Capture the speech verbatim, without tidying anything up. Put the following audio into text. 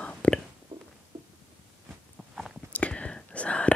Добре. Зараз.